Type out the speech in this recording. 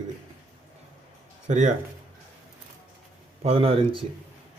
சரியா? 16 இன்ச்சு.